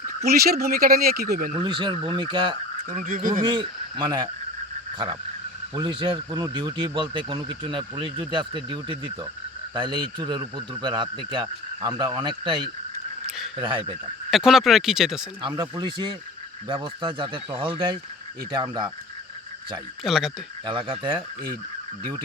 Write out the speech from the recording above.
পুলিশের ভূমিকাটা নিয়ে কি কইবেন? পুলিশের ভূমিকা খুবই মানে খারাপ। পুলিশের কোনো ডিউটি বলতে কোনো কিছু নেই। পুলিশ যদি আজকে ডিউটি দিত, তাহলে এই চোরের উপদ্রবের হাত থেকে আমরা অনেকটাই রেহাই পেতাম। এখন আপনারা কি চাইতেছেন? আমরা পুলিশি ব্যবস্থা যাতে টহল দেয়, এটা আমরা চাই। এলাকাতে। এলাকাতে এই ডিউটি।